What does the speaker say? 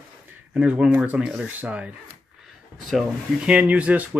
And there's one where it's on the other side. So you can use this